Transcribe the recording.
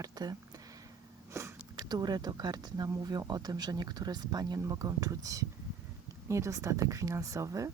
Karty, które to karty nam mówią o tym, że niektóre z panien mogą czuć niedostatek finansowy.